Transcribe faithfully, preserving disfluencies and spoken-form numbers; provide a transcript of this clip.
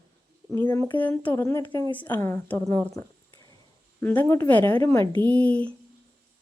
ഇനി നമുക്കിതൊന്ന് തുറന്നെടുക്കാൻ ഗൈസ്. ആ, തുറന്ന് തുറന്ന്. എന്താ അങ്ങോട്ട് വരാൻ ഒരു മടി.